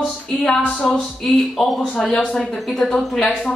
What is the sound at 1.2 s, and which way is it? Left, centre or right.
A woman's voice, centre.